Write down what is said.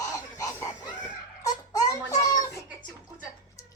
어머니한테 팽개치고 고작.